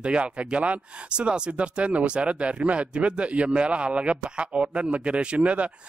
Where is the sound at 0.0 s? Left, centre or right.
Right.